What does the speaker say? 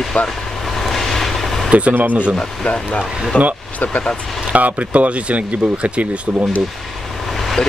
Парк. То есть он вам нужен? Да. Да. Ну, чтобы кататься. А предположительно, где бы вы хотели, чтобы он был?